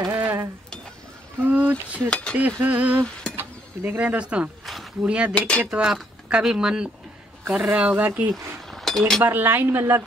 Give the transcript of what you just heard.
पूछते हो। देख रहे हैं दोस्तों, पूड़ियाँ देख के तो आपका भी मन कर रहा होगा कि एक बार लाइन में लग।